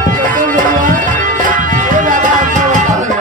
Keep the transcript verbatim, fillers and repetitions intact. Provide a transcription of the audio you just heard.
ये दादा हमको बताओ।